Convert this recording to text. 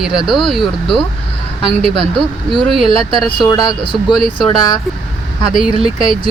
ಇರೋದು ಇವ್ರದ್ದು ಅಂಗಡಿ ಬಂದು. ಇವರು ಎಲ್ಲ ಥರ ಸೋಡಾ, ಸುಗ್ಗೋಲಿ ಸೋಡಾ, ಅದೇ ಇರ್ಲಿಕಾಯಿ.